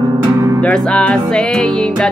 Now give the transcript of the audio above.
There's a saying that